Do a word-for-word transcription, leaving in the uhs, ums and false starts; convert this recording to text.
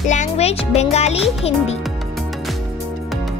Language Bengali, Hindi.